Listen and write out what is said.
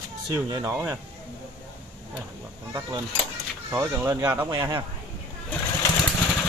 Siêu nhẹ nổ ha. Bật công tắc lên, khỏi cần lên ra đóng e ha.